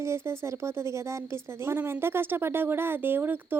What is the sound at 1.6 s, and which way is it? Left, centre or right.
Speech, right.